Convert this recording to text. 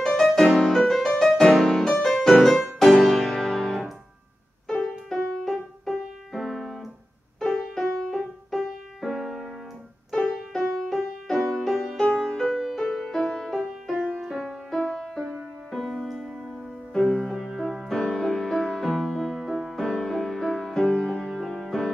(no speech)